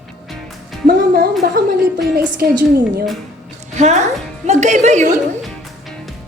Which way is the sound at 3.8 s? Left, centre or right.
Right.